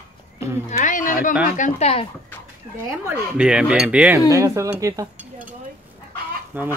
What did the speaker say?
Ay, no le vamos a cantar. Démosle. Bien, bien, bien. Véngase, Blanquita. Ya voy. Vamos.